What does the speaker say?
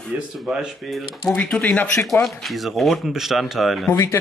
Hier ist zum Beispiel Mówi tutaj na przykład, diese roten Bestandteile. Mówi te.